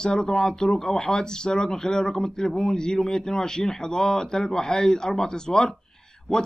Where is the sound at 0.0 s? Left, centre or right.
Centre.